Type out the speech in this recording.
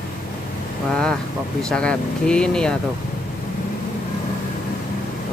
Wah, kok bisa kayak begini ya tuh.